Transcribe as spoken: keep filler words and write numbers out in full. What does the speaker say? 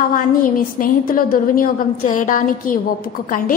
మీ స్నేహితులు దుర్వినియోగం చేయడానికి ఒప్పుకోకండి.